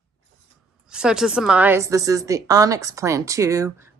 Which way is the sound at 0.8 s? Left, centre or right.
Centre.